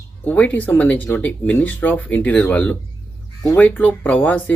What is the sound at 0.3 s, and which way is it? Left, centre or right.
Speech, left.